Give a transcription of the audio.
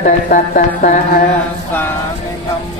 Satta sahassanti.